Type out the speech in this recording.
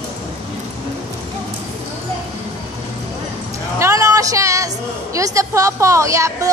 No, chance. Use the purple. Yeah, blue.